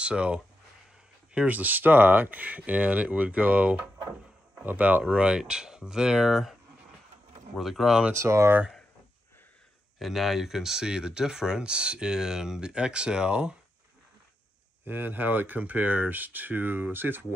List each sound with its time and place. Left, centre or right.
0.0 s speech: centre
7.5 s speech: centre
8.1 s speech: right
9.9 s speech: centre
14.9 s speech: right